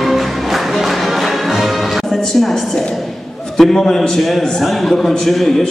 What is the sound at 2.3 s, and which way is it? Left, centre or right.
A woman's voice, centre.